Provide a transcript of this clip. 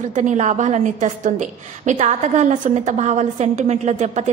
అభివృద్ధిని, లాభాలను తెస్తుంది. మీ తాతగాళ్ళ సున్నిత భావాలు, సెంటిమెంట్లు దెబ్బతి.